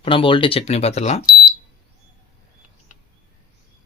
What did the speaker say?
இப்போ நம்ம voltage check பண்ணி பார்த்துடலாம்.